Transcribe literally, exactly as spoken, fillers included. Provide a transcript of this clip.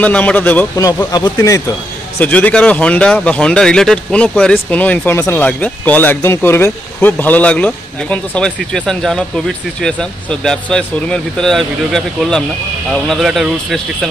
নাম্বারটা দেবো, কোনো আপত্তি নেই তো? সো যদি কারো হন্ডা বা হন্ডা রিলেটেড কোনো কোয়ারিজ, কোনো ইনফরমেশান লাগবে, কল একদম করবে। খুব ভালো লাগলো। এখন তো সবাই সিচুয়েশান জানো, Covid situation, so that's why শোরুমের ভিতরে আর ভিডিওগ্রাফি করলাম না। আর ওনাদের একটা রুলস রেস্ট্রিকশন।